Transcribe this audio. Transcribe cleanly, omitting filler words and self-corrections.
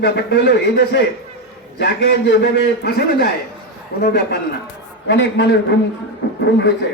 ব্যাপারটা হলো, এই দেশে যাকে যেভাবে ফাঁসানো যায় কোনো ব্যাপার না। অনেক মানুষ খুন হয়েছে।